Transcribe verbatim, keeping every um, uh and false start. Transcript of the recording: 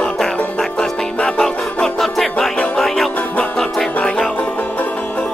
Down like flies be my bones. North Ontario, I O, North Ontario.